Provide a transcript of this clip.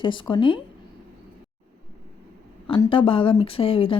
వేసుకొని అంతా బాగా మిక్స్ అయ్యే విధంగా.